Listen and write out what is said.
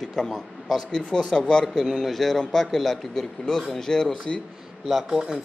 Parce qu'il faut savoir que nous ne gérons pas que la tuberculose, on gère aussi la co-infection.